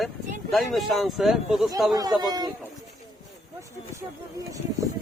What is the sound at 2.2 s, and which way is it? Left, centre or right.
Speech, centre.